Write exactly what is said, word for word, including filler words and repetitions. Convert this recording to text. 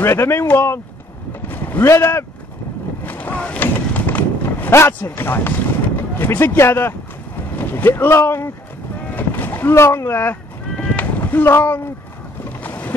Rhythm in one. Rhythm. That's it, guys. Keep it together. Keep it long. Long there. Long.